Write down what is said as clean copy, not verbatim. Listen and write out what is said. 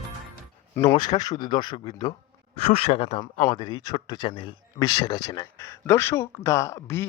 নমস্কার শুধু দর্শকবৃন্দ, সুস্বাগতম আমাদের এই ছোট্ট চ্যানেল বিশ্বের রচনায়। দর্শক, the B.